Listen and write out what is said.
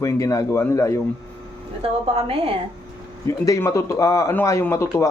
Po yung ginagawa nila, yung Natawa pa kami eh. Hindi, yung ano nga yung matutuwa.